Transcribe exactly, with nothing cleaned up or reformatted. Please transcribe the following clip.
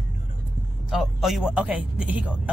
Oh, oh, you want? Okay, here you go.